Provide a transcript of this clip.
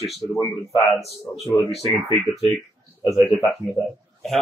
For the Wimbledon fans, I'm sure they'll be singing Feed the Pig as they did back in the day.